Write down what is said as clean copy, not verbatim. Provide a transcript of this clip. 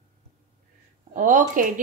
Okay.